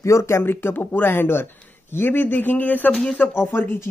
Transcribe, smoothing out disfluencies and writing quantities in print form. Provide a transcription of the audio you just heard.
Pure cambric के ऊपर पूरा हैंडवर्क। ये भी देखेंगे, ये सब ऑफर की चीज।